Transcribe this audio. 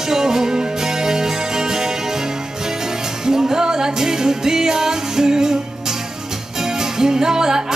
Show. You know that it would be untrue. You know that.